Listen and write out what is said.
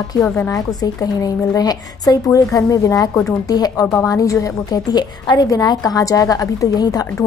और विनायक उसे कहीं नहीं मिल रहे हैं। सई पूरे घर में विनायक को ढूंढती है और भवानी जो है वो कहती है अरे विनायक कहाँ जाएगा, अभी तो यहीं था, ढूंढ।